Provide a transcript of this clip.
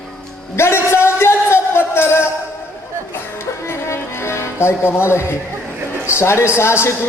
गड चांद्याचं पत्र. काय कमाल आहे. 650.